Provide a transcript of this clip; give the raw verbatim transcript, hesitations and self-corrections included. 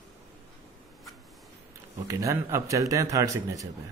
Okay done, अब चलते हैं थर्ड सिग्नेचर पे।